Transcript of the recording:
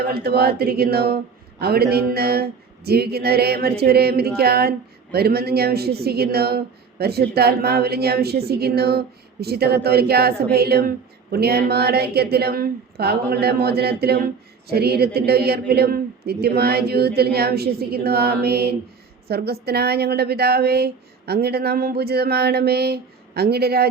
വലത്തുഭാഗത്തിരിക്കുന്നു. അവിടെ നിന്ന് ജീവിക്കുന്നവരെ മരിച്ചവരെ വിധിക്കാൻ വരുമെന്ന് ഞാൻ വിശ്വസിക്കുന്നു. പരിശുദ്ധാത്മാവിലും ഞാൻ വിശ്വസിക്കുന്നു. വിശുദ്ധ കത്തോലിക്കാ സഭയിലും പുണ്യവാന്മാരുടെ ഐക്യത്തിലും പാപങ്ങളുടെ മോചനത്തിലും ശരീരത്തിന്റെ ഉയർപ്പിലും നിത്യമായ ജീവിതത്തിലും ഞാൻ വിശ്വസിക്കുന്നു. ആമേൻ. സ്വർഗസ്ഥനായ ഞങ്ങളുടെ പിതാവേ, അങ്ങയുടെ നാമം പൂജിതമാകണമേ. അങ്ങയുടെ രാജ്യം.